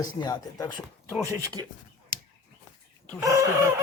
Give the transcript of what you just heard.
Зняти. Так що трошечки.